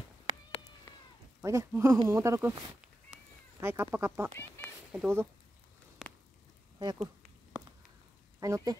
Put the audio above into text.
おいで、桃太郎くん。はい、カッパカッパ。はい、どうぞ。早く。はい、乗って。